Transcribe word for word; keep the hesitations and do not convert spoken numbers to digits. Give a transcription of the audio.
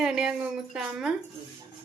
ರೆಡಿಯಾಗಿ ಹೋಗುತ್ತಾ ಅಮ್ಮ?